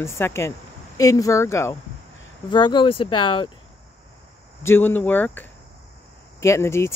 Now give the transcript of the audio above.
The second, in Virgo. Virgo is about doing the work, getting the details.